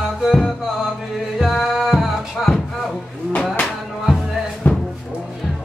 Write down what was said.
คือก็มียากมากเข้าเกลือนวลแล